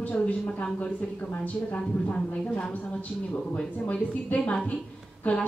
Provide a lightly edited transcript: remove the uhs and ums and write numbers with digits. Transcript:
टेलिभिजनमा काम गरिसकेको मान्छे र कान्तिपुर फ्यामिलीलाई एकदम राम्रोसँग चिन्ने भएको भएर चाहिँ मैले सिधै माथि कैलाश।